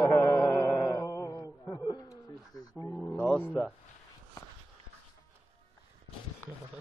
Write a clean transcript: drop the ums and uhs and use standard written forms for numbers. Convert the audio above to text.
Tosta.